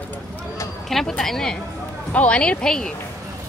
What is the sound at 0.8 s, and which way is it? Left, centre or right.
A woman's voice, centre.